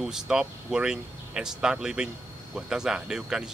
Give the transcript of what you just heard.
Stop Worrying and Start Living của tác giả Dale Carnegie.